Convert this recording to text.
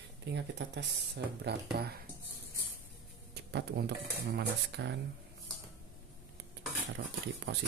Tinggal kita tes seberapa cepat untuk memanaskan. Taruh jadi posisi.